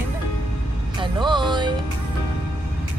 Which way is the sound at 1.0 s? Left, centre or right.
Centre.